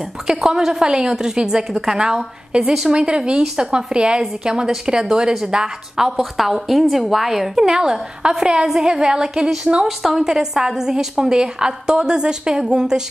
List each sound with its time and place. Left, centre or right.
0.3 s a woman's voice: centre
2.9 s a woman's voice: right
6.0 s a woman's voice: centre
8.6 s a woman's voice: centre